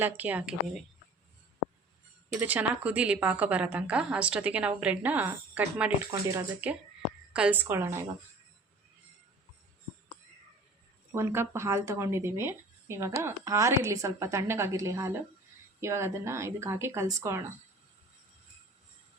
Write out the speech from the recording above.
ಏಲಕ್ಕಿ ಹಾಕಿದ್ದೀವಿ. ಇದು ಚೆನ್ನಾಗಿ ಕುದೀಲಿ ಪಾಕ ಬರೋ ತನಕ. ಅಷ್ಟೊತ್ತಿಗೆ ನಾವು ಬ್ರೆಡ್ನ ಕಟ್ ಮಾಡಿ ಇಟ್ಕೊಂಡಿರೋದಕ್ಕೆ ಕಲಿಸ್ಕೊಳ್ಳೋಣ. ಇವಾಗ 1 ಕಪ್ ಹಾಲು ತೊಗೊಂಡಿದ್ದೀವಿ. ಇವಾಗ ಆರಿರಲಿ, ಸ್ವಲ್ಪ ತಣ್ಣಗಾಗಿರಲಿ ಹಾಲು. ಇವಾಗ ಅದನ್ನು ಇದಕ್ಕೆ ಹಾಕಿ ಕಲಿಸ್ಕೊಳ್ಳೋಣ.